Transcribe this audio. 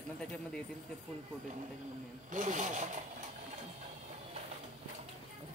ना त्याच्यामध्ये येतील ते फुल फोटो त्याच्यामध्ये.